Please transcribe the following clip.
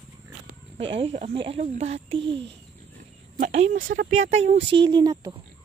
May alugbati. Ay, masarap yata yung sili na to.